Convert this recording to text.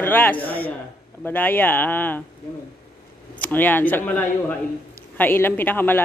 Ras. Badaya. Badaya, ah. Ganun. Ayan. Pinakamalayo, Hail. Hail ang pinakamalayo.